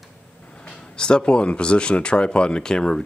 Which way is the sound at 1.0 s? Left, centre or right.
Centre.